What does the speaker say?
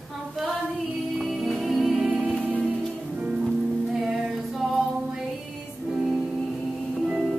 Company. There's always me.